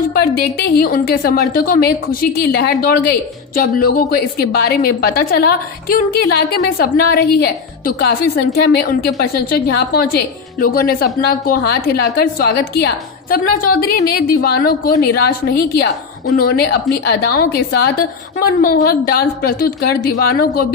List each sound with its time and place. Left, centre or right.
0.2 s a woman's voice: left